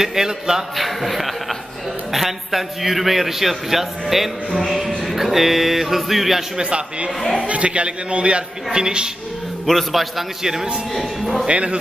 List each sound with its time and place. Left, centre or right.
0.0 s speech: centre
0.7 s a man's voice: centre
4.6 s a man's voice: centre
5.0 s speech: centre
6.6 s a man's voice: right
7.2 s speech: centre
7.4 s a man's voice: right
8.7 s a woman's voice: right
9.7 s a man's voice: centre
10.4 s speech: centre
10.9 s a man's voice: centre
11.4 s a man's voice: right